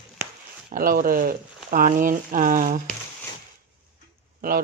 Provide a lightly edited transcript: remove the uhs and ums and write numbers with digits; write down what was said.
நல்லா ஒரு ஆனியன், நல்லா.